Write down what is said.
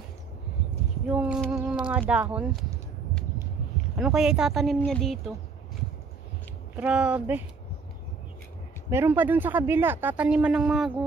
Yung mga dahon. Ano kaya itatanim niya dito? Grabe. Meron pa dun sa kabila. Tataniman ng mga gulay.